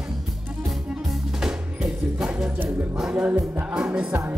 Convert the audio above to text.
It's Kaya Jeremiah Linda.